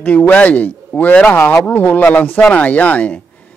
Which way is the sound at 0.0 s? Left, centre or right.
Left.